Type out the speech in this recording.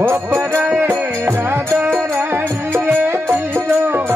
ओ पराए राधा रानी ये तीजो।